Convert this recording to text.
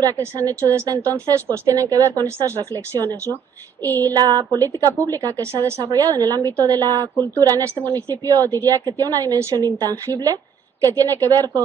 Que se han hecho desde entonces pues tienen que ver con estas reflexiones, ¿no? Y la política pública que se ha desarrollado en el ámbito de la cultura en este municipio diría que tiene una dimensión intangible que tiene que ver.